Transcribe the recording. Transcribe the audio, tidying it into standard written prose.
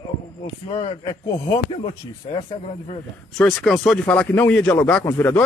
O senhor corrompe a notícia, essa é a grande verdade. O senhor se cansou de falar que não ia dialogar com os vereadores?